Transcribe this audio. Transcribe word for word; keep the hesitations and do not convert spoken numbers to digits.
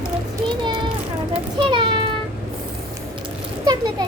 ছেঁড়া, আমাদের ছেঁড়া চকলেট।